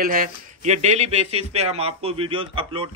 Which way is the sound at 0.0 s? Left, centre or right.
Right.